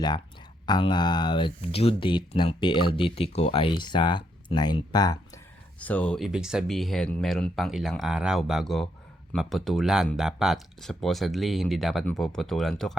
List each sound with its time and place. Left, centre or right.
0.6 s speech: centre
5.8 s speech: centre